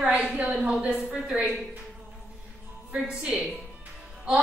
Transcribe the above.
Right heel and hold this for 3, for 2.